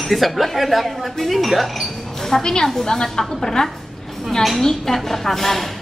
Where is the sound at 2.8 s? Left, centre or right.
Left.